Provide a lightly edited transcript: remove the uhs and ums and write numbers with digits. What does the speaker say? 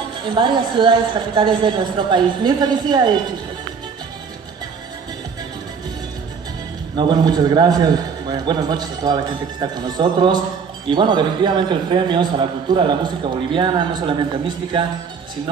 En varias ciudades capitales de nuestro país. Mil felicidades, chicos. No, bueno, muchas gracias. Buenas noches a toda la gente que está con nosotros. Y bueno, definitivamente el premio es a la cultura, a la música boliviana, no solamente a Mística, sino